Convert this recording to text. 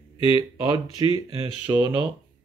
E oggi sono.